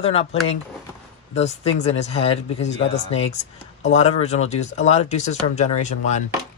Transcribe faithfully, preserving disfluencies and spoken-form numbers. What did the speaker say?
They're not putting those things in his head because he's got the snakes. A lot of original Deuce, a lot of Deuces from Generation one.